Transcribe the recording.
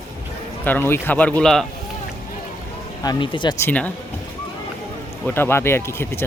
কারণ ওই খাবারগুলা আর নিতে চাচ্ছি না, ওটা বাদে আর কি খেতে চাচ্ছি।